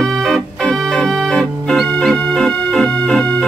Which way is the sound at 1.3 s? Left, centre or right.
Centre.